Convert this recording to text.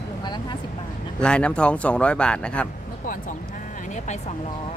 ลงมาแล้ว50 บาทนะคะ ลายน้ำทอง200 บาทนะครับ เมื่อก่อน25อันนี้ไป200